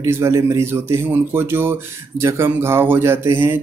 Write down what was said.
वाले मरीज़ होते हैं उनको जो जख्म घाव हो जाते हैं।